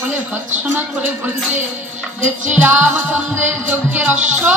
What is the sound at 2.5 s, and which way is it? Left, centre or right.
Speech, right.